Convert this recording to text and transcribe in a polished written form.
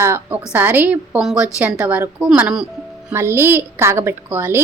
ఒకసారి పొంగొచ్చేంత వరకు మనం మళ్ళీ కాగబెట్టుకోవాలి.